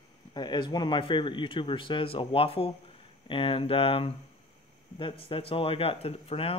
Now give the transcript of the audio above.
As one of my favorite YouTubers says, a waffle. And that's all I got for now.